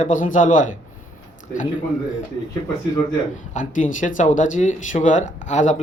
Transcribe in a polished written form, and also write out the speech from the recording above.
पासून चालू आहे. 135 वरती आले. आणि 314ची शुगर आज आपल्या.